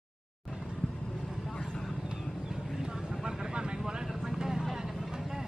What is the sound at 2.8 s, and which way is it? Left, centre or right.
Vehicle, right.